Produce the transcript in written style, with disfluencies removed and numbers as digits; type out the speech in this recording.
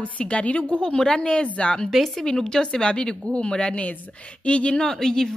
Isigara iri guhumura neza, mbese ibintu byose biba biri guhumura neza. Iyi.